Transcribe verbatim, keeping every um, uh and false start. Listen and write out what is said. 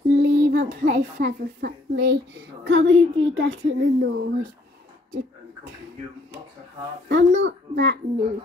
Leave and play Feather Family. Can't be getting annoyed. I'm not that new.